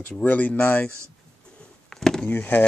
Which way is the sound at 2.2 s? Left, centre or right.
Left.